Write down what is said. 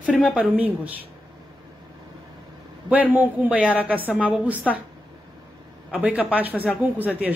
Firma pa Domingos. Bu ermon Kumba Yara ka sta, ma abo bu sta. Abo i kapas fasi algun kusa te.